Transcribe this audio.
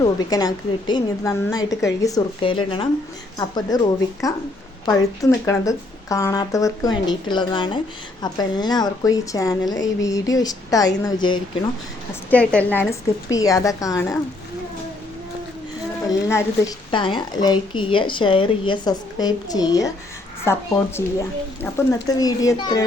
റൂബിക്ക ഞങ്ങൾക്ക് കിട്ടി. ഇനി ഇത് നന്നായിട്ട് കഴുകി സുർക്കയിലിടണം. അപ്പോൾ ഇത് റൂബിക്ക പഴുത്ത് നിൽക്കണത് കാണാത്തവർക്ക് വേണ്ടിയിട്ടുള്ളതാണ്. അപ്പോൾ എല്ലാവർക്കും ഈ ചാനൽ, ഈ വീഡിയോ ഇഷ്ടമായി എന്ന് വിചാരിക്കണം. ഫസ്റ്റായിട്ട് എല്ലാവരും സ്കിപ്പ് ചെയ്യാതെ കാണുക. എല്ലാവരും ഇത് ഇഷ്ടമായ ലൈക്ക് ചെയ്യുക, ഷെയർ ചെയ്യുക, സബ്സ്ക്രൈബ് ചെയ്യുക, സപ്പോർട്ട് ചെയ്യുക. അപ്പോൾ ഇന്നത്തെ വീഡിയോ ഇത്രയേ.